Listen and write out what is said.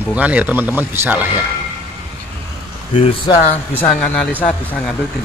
Ya teman-teman bisa lah ya. Bisa nganalisa, bisa ngambil.